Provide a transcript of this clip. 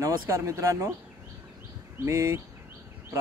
नमस्कार मित्रांनो, मी.